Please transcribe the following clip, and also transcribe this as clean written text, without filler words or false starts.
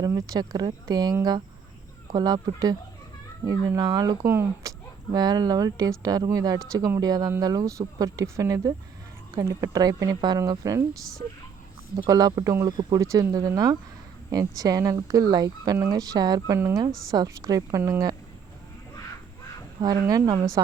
கரும்பு சக்கரை, தேங்காய், கொலாப்புட்டு, இது நாலுக்கும் வேறு லெவல் டேஸ்ட்டாக இருக்கும். இதை அடிச்சுக்க முடியாது, அந்தளவுக்கு சூப்பர் டிஃபன் இது. கண்டிப்பாக ட்ரை பண்ணி பாருங்கள் ஃப்ரெண்ட்ஸ். இந்த கொல்லாப்புட்டு உங்களுக்கு பிடிச்சிருந்ததுன்னா என் சேனலுக்கு லைக் பண்ணுங்கள், ஷேர் பண்ணுங்கள், சப்ஸ்கிரைப் பண்ணுங்கள். பாருங்கள், நம்ம.